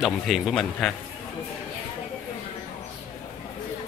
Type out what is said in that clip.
Đồng thiền với mình ha.